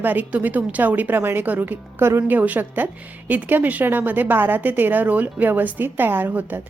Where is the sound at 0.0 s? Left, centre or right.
Right.